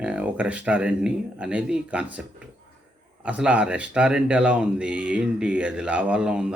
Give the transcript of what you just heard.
ఒక రెస్టారెంట్ని అనేది కాన్సెప్ట్. అసలు ఆ రెస్టారెంట్ ఎలా ఉంది, ఏంటి, అది లాభాల్లో ఉందా?